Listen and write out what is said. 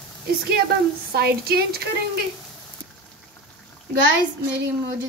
इसकी अब हम साइड चेंज करेंगे। गाइस मेरी मुझे।